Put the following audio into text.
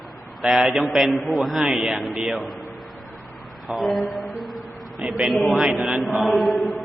แต่จงเป็นผู้ให้อย่างเดียว พอ ให้เป็นผู้ให้เท่านั้นพอ